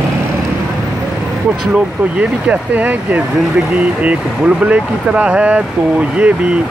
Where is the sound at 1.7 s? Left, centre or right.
Centre.